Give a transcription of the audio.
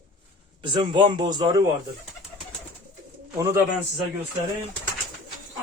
Bizim Van bozları vardır. Onu da ben size göstereyim.